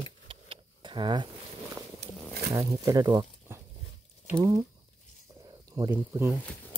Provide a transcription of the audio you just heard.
ขาเห็ดแต่ละดอก หัวดินปึ้งเลย